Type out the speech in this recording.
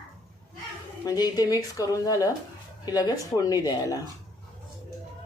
म्हणजे इथे मिक्स करून झालं की लगेच फोडणी द्यायला.